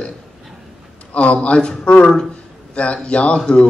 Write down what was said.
I've heard that Yahoo